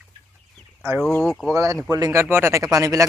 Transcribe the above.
আৰু ক'ব গ'লে নিপুল ডিংকাত বাৰু তেনেকৈ পানীবিলাক।